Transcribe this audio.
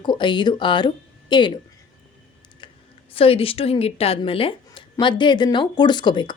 5, 6, 7. So ಇದಿಷ್ಟು ಹಿಂಗೆ ಇಟ್ಟಾದಮೇಲೆ ಮಧ್ಯೆ ಇದನ್ನು ನಾವು ಕೂಡಿಸ್ಕೋಬೇಕು.